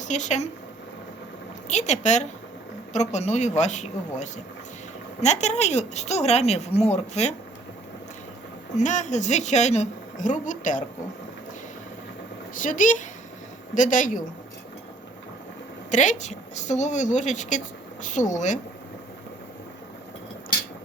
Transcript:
І тепер пропоную вашій увазі. Натираю 100 грамів моркви на звичайну грубу терку. Сюди додаю треть столової ложечки соли.